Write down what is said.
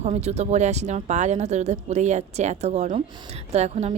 আমি জুতো পরে আসিনি, আমার পা যেন তো রোদে পুড়ে যাচ্ছে, এত গরম। তো এখন আমি